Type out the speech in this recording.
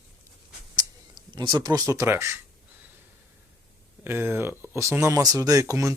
Ну, це просто треш. Основна маса людей коментує.